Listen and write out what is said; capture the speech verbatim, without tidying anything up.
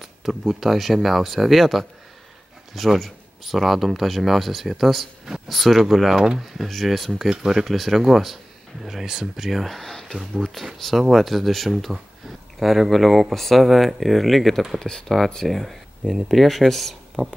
Turbūt tą žemiausią vietą. Tai žodžiu, suradom tas žemiausias vietas, sureguliavom ir žiūrėsim, kaip variklis reaguos. Ir eisim prie turbūt savo E trisdešimt. Perreguliavau pas save ir lygiai ta pati situacija. Vieni priešais.